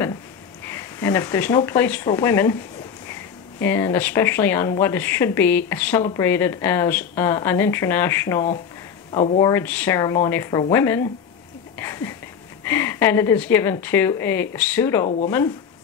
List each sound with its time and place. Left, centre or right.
0.7 s speech: centre
3.6 s speech: centre
15.0 s speech: centre